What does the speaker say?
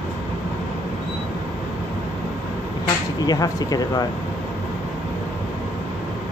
You have to get it like.